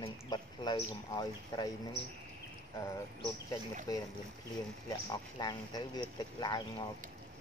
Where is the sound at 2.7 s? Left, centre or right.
Centre.